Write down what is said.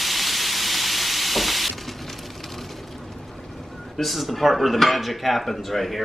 This is the part where the magic happens right here.